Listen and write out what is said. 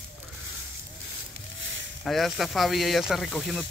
Allá está Fabi, allá está recogiendo.